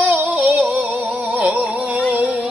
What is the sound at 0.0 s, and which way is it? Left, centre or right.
Music, right.